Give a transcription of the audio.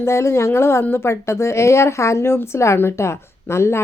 എന്തായാലും ഞങ്ങൾ വന്ന് പെട്ടത് AR ഹാൻഡ്ലൂംസിലാണ് കേട്ടോ. നല്ല